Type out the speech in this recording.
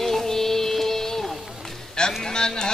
أمن.